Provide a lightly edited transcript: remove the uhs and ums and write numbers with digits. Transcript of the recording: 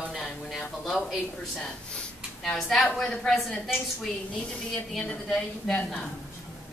09. We're now below 8%. Now, is that where the president thinks we need to be at the end of the day? You bet not.